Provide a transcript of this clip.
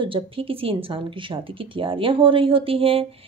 तो जब भी किसी इंसान की शादी की तैयारियां हो रही होती हैं।